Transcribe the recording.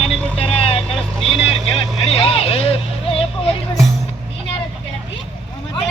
ಮನೆ ಬಿಟ್ಟಾರ ಕಳಿಸ್, ನೀನ್ ಯಾರು ಕೇಳಕ್ ನಡಿಯೋ. ನೀನ್ಯಾರಂತ ಕೇಳತ್ತಿ?